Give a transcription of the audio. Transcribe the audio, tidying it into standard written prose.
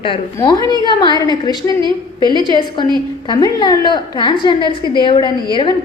మోహినిగా మారిన కృష్ణుని పెళ్లి చేసుకుని తమిళనాడులో ట్రాన్స్జెండర్స్ కి దేవుడని ఇరవన్.